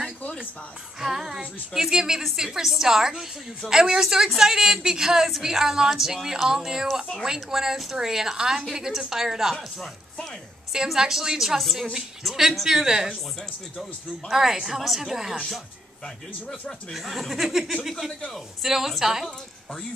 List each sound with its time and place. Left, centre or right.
1.0 s child singing: centre
1.7 s a woman's voice: centre
11.0 s a woman's voice: centre
14.3 s a woman's voice: centre
16.9 s a woman's voice: centre